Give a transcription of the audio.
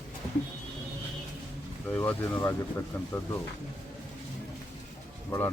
ದೈವಾಧೀನರಾಗಿರ್ತಕ್ಕಂಥದ್ದು ಭಾಳ.